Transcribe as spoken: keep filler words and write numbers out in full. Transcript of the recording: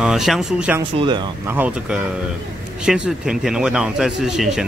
呃，香酥香酥的啊，然后这个先是甜甜的味道，再是咸咸。